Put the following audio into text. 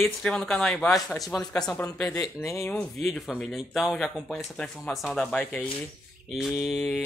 Se inscreva no canal aí embaixo, ativa a notificação para não perder nenhum vídeo, família. Então já acompanha essa transformação da bike aí. E